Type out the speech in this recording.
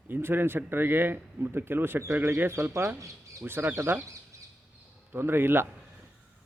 Insurance ಸೆಕ್ಟರಿಗೆ ಮತ್ತು ಕೆಲವು ಸೆಕ್ಟರ್ಗಳಿಗೆ ಸ್ವಲ್ಪ ಉಸಿರಾಟದ ತೊಂದರೆ ಇಲ್ಲ.